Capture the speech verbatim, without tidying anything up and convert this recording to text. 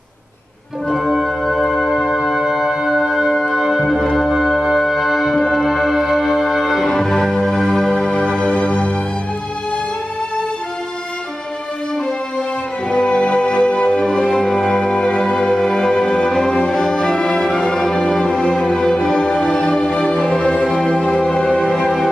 (no speech)